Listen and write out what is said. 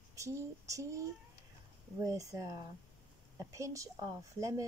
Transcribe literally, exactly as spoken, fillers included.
Tea, tea with uh, a pinch of lemon.